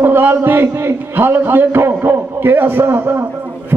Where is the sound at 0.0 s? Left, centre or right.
Right.